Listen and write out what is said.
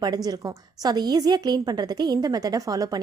படிஞ்சிருக்கும். So அதை ஈஸியாக clean பண்ணுறதுக்கு இந்த மெத்தடை ஃபாலோ பண்ணி.